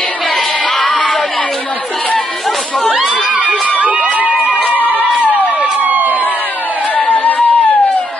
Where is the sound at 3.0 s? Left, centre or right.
Right.